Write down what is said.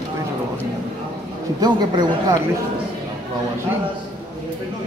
Si tengo que preguntarles, lo hago así.